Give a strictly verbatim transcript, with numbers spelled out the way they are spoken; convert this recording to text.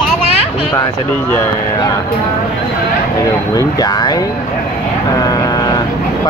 Chúng ta sẽ đi về đường Nguyễn Trãi. À,